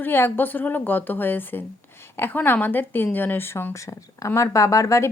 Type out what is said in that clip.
1 বছর হলো গত হয়েছেন। এখন আমাদের তিনজনের সংসার। আমার বাবার বাড়ি।